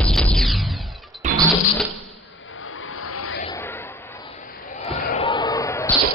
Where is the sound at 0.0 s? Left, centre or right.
Centre.